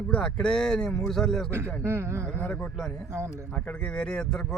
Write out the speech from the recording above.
ఇప్పుడు అక్కడే నేను 3 సార్లు వేసుకొచ్చాను నగరమేర కొట్లోని. అవునులే. అక్కడికి వేరే ఇద్దరు.